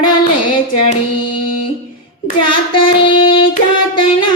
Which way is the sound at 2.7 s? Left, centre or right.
Centre.